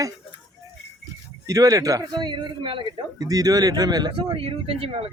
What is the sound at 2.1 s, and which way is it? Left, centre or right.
Speech, right.